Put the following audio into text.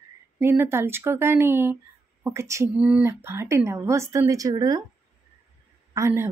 నిన్ను తలుచుకోగానే ఒక చిన్నపాటి నవ్వు వస్తుంది చూడు. ఆ నవ్వు.